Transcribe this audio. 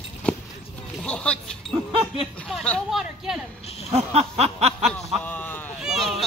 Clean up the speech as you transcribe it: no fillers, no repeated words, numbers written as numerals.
What? Come on, no water, get him. Come on.